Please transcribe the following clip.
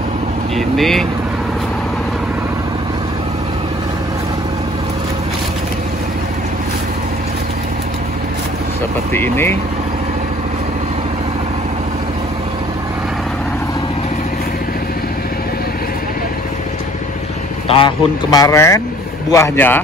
Ini seperti ini. Tahun kemarin buahnya.